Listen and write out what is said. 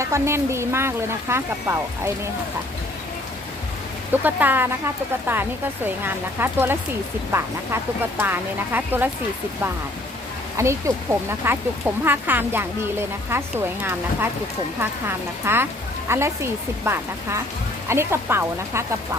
แล้วก็แน่นดีมากเลยนะคะ กระเป๋าไอ้นี่ค่ะ ตุ๊กตานะคะ ตุ๊กตานี่ก็สวยงามนะคะ ตัวละ 40 บาทนะคะ ตุ๊กตานี่นะคะ ตัวละ 40 บาท อันนี้จุกผมนะคะ จุกผมผ้าคามอย่างดีเลยนะคะ สวยงามนะคะ จุกผมผ้าคามนะคะ อันละ 40 บาทนะคะ อันนี้กระเป๋านะคะ กระเป๋า